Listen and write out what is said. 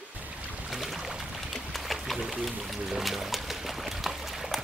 Wi. Ki zot wi,